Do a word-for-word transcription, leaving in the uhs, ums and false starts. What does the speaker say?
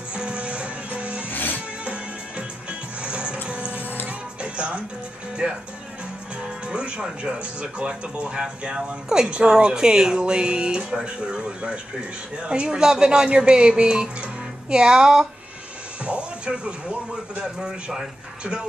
Hey, Tom. Yeah. Moonshine jug. This is a collectible half gallon. Good girl, jug, Kaylee. It's actually a really nice piece. Yeah, Are you loving cool. on your baby? Yeah. All it took was one whiff of that moonshine to know.